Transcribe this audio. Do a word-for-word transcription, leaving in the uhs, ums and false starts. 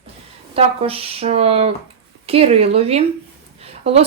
Також е, Кирилові.